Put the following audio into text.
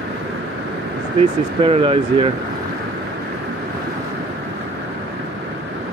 This is paradise here.